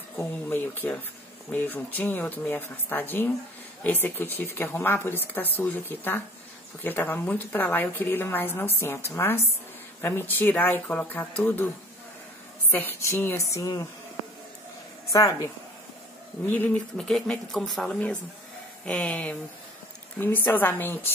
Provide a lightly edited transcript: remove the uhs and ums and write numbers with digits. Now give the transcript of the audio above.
Com um meio aqui, ó, meio juntinho, outro meio afastadinho. Esse aqui eu tive que arrumar, por isso que tá sujo aqui, tá? Porque ele tava muito pra lá e eu queria ele mais no centro. Mas, pra me tirar e colocar tudo certinho, assim, sabe? Como fala mesmo? Minuciosamente.